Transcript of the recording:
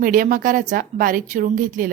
Medium आकाराचा बारीक चिरून घेतलेला.